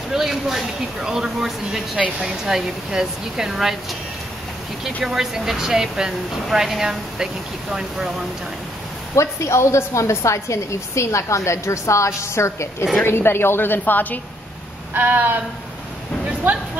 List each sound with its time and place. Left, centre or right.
0.1 s speech: centre
5.0 s speech: centre
9.1 s a woman's voice: left
13.0 s a woman's voice: left
15.0 s a sound: right